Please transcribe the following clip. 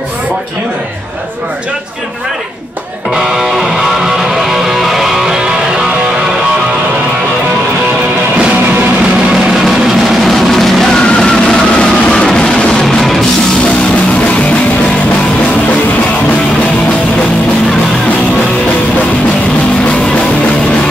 Fuck you then. Judd's getting ready.